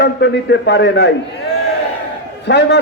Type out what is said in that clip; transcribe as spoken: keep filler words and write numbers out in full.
নিতে পারে নাই। ছয় মাস।